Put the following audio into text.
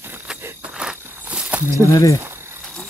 Mana deh?